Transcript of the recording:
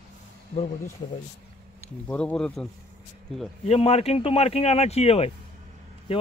बरोबर दिसलं पाहिजे. बरोबरच, ठीक आहे. ये marking to marking आना चाहिए भाई.